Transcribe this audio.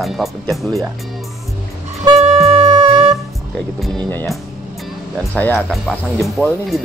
Tanpa pencet dulu ya. Kayak gitu bunyinya ya. Dan saya akan pasang jempol ini di